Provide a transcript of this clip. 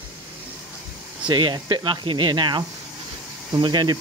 So yeah, a bit mucky in here now. And we're going to do